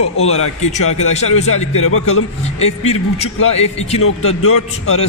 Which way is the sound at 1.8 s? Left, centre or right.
Left.